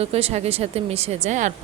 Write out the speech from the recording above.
করে শাকের সাথে মিশে যায়। আর